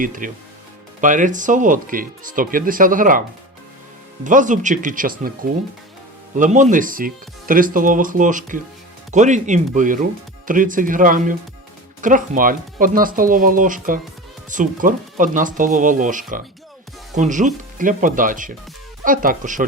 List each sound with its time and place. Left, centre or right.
0.0 s speech: right
6.3 s speech: right